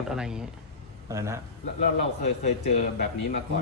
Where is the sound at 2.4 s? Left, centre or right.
Left.